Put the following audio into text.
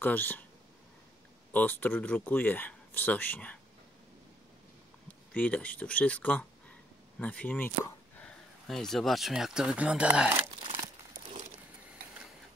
Drukarz ostro drukuje w sośnie. Widać to wszystko na filmiku. No i zobaczmy, jak to wygląda dalej.